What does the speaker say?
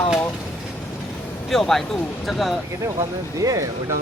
600度，这个 কেটে ওখানে দিয়ে ওটা।